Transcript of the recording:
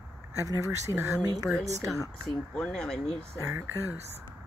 I've never seen a hummingbird stop. Se impone a venirse. There it goes.